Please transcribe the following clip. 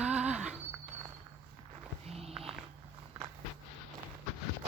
นี่